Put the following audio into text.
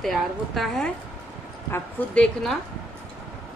तैयार होता है। आप खुद देखना।